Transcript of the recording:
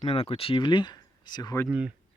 Ми на кочівлі. Сьогодні.